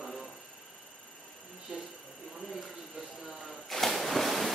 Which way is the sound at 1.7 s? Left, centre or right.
Right.